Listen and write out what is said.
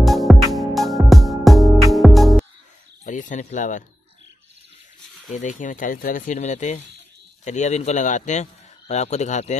और ये सनफ्लावर। ये देखिए हमें 40 तरह के सीड मिले थे। चलिए अब इनको लगाते हैं और आपको दिखाते हैं।